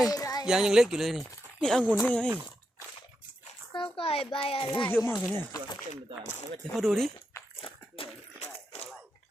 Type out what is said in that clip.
ยังเล็กอยู่เลยนี่ นี่องุ่นนี่ไง ข้าวไก่ใบอะไร โอ้ยเยอะมากเลยเนี่ย เดี๋ยวพ่อดูดิ